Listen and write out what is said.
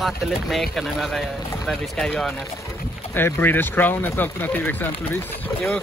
Prata lite med ekarna med vad vi ska göra nästa. Är British Crown ett alternativ exempelvis? Jo.